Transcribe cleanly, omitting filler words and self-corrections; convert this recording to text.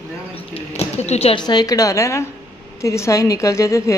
تے توں جھٹ ساہی کڈھا لے نا، تیری ساہی نکل جائے تے فیر۔